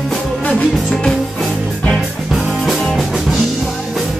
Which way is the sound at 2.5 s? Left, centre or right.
Centre.